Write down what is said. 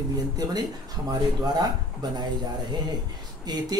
निर्मीयन्ते मने हमारे द्वारा बनाए जा रहे हैं। एते।